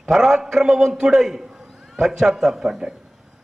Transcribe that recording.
పరాక్రమవంతుడై పశ్చాత్తాపడ్డాడు.